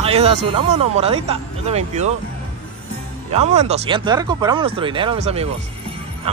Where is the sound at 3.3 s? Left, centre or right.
Right.